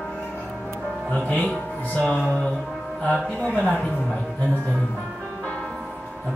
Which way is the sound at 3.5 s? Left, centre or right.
Centre.